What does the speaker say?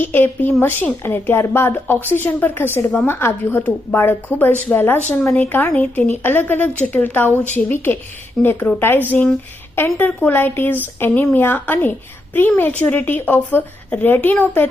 સીપીએપી machine અને ત્યારબાદ oxygen પર ખસેડવામાં આવ્યું હતું. બાળક ખૂબ જ વહેલા જન્મને કારણે તેની અલગ અલગ જટિલતાઓ જેવી કે નેક્રોટાઇઝિંગ એન્ટરકોલાઇટિસ, એનિમિયા અને પ્રીમેચ્યોરિટી ઓફ રેટિનોપેથી.